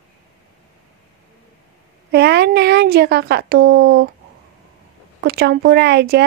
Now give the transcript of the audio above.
Ya aneh aja kakak tuh. Ikut campur aja.